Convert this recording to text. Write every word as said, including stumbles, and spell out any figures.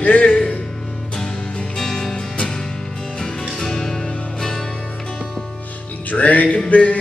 Yeah. Drink a beer.